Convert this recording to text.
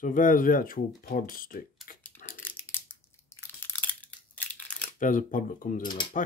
So there's the actual Podstick. There's a pod that comes in the